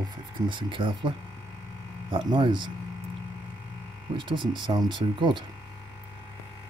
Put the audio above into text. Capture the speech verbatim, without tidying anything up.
If you can listen carefully, that noise, which doesn't sound too good.